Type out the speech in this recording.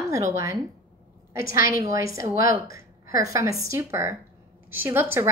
Little one. A tiny voice awoke her from a stupor. She looked around.